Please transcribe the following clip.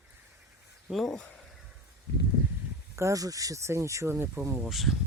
Ну, кажуть, що це нічого не поможе.